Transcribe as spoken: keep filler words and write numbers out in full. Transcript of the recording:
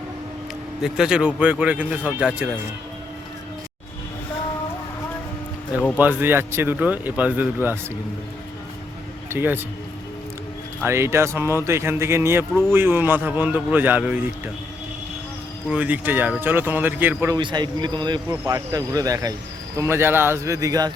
দেখতে পাচ্ছ রোপওয়ে করে কিন্তু সব যাচ্ছে। দেখো দেখো ওপাশ দিয়ে যাচ্ছে দুটো, এপাশ দিয়ে দুটো আসছে কিন্তু, ঠিক আছে। আর এইটা সম্ভবত এখান থেকে নিয়ে পুরো ওই ওই মাথা পর্যন্ত পুরো যাবে, ওই দিকটা পুরো ওই দিকটা যাবে। চলো তোমাদেরকে এরপরে ওই সাইডগুলি তোমাদের পুরো পার্কটা ঘুরে দেখাই। তোমরা যারা আসবে দীঘা।